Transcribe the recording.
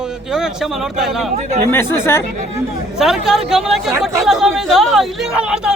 ಯೋಗಕ್ಷೇಮ ನೋಡ್ತಾ ಇಲ್ಲ. ನಿಮ್ಮ ಹೆಸರು ಸರ್? ಸರ್ಕಾರ ಗಮನಕ್ಕೆ ಕೊಟ್ಟಿಲ್ಲ ಸ್ವಾಮಿ ಇದು. ಇಲ್ಲಿಗಲ್ ಮಾಡ್ತಾ.